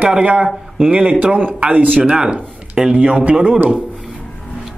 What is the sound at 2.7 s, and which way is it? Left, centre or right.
Speech, centre.